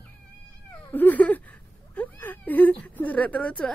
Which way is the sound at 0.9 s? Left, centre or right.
Centre.